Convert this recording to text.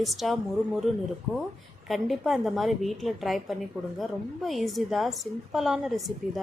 டேஸ்ட்டாக முறுமுறுன்னு இருக்கும். கண்டிப்பாக இந்த மாதிரி வீட்டில் ட்ரை பண்ணி கொடுங்க. ரொம்ப ஈஸி தான், சிம்பிளான ரெசிபி தான்.